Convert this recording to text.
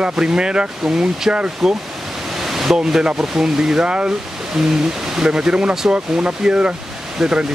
La primera con un charco donde la profundidad, le metieron una soga con una piedra de 35.